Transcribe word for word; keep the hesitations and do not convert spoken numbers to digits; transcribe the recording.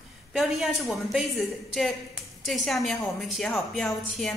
标定样式，我们杯子这这下面哈，我们写好标签。